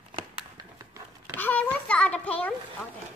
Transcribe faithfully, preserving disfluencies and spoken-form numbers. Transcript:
Hey, where's the other pan? Okay.